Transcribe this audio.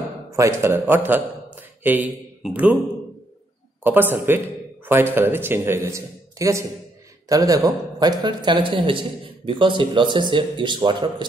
White colour, অর্থাৎ এই blue copper sulphate white কালারে চেঞ্জ হয়ে গেছে, ঠিক আছে? তাহলে দেখো, হোয়াইট কালার কেন চেঞ্জ হয়েছে? Because it loses its water of.